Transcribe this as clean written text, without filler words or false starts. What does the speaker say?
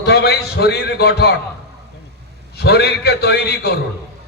প্রথমেই শরীর গঠন, শরীরকে তৈরি করুন।